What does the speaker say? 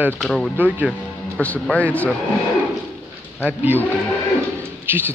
Коровы дойки, посыпается опилками. Чистит.